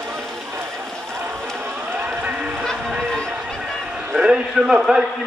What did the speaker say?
Race nummer 15.